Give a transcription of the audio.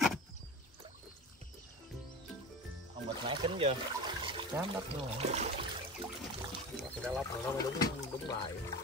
Ông bịt máy kính chưa? Dám bắt vô rồi. Bắt cá lóc nó mới đúng bài.